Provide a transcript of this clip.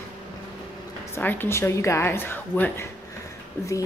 So I can show you guys what the